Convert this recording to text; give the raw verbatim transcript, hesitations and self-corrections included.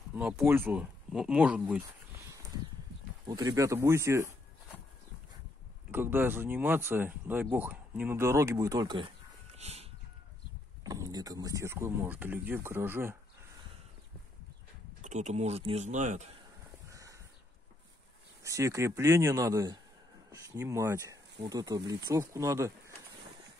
На пользу, может быть. Вот, ребята, будете когда заниматься, дай бог, не на дороге будет только. Где-то в мастерской, может, или где, в гараже. Кто-то, может, не знает. Все крепления надо снимать. Вот эту облицовку надо.